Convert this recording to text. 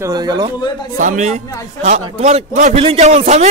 হয়ে গেল। সামি, তোমার ফিলিং কেমন সামি?